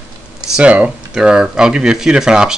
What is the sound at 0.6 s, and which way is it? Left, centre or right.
Speech, centre.